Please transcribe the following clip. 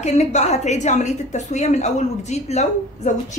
كأنك بقى هتعيدي عملية التسوية من أول وجديد لو زودتي.